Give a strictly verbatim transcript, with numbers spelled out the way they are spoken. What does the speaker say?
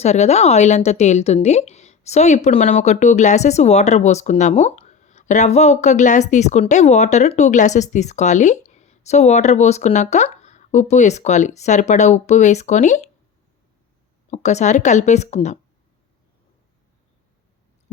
సరే కదా, ఆయిల్ అంతా తేలుతుంది. సో ఇప్పుడు మనం ఒక two glasses water పోసుకుందాము. రవ్వ ఒక్క గ్లాస్ తీసుకుంటే water two glasses తీసుకోవాలి. సో వాటర్ పోసుకున్నాక ఉప్పు వేసుకోవాలి. సరిపడా ఉప్పు వేసుకొని ఒక్కసారి కలిపేసుకుందాం.